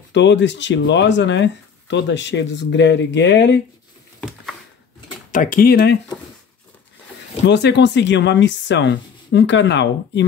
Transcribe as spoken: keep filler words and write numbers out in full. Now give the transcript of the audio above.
Toda estilosa, né? Toda cheia dos grere-guere. Tá aqui, né? Você conseguiu uma missão, um canal e